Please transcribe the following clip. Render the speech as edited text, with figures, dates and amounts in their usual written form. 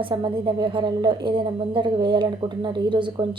సంబంధిత వ్యవహారాలలో ఏదైనా ముందడుగు వేయాలనుకుంటున్నారు. ఈరోజు కొంచెం.